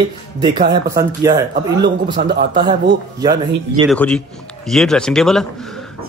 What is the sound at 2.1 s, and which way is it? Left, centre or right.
Speech, right.